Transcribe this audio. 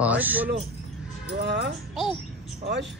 होश बोलो। ज़ोहा होश।